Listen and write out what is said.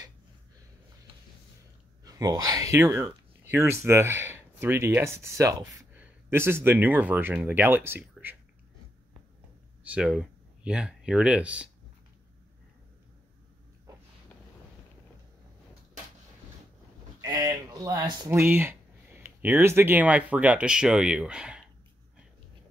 Well, here's the 3DS itself. This is the newer version, the Galaxy version. So, yeah, here it is. And lastly, here's the game I forgot to show you.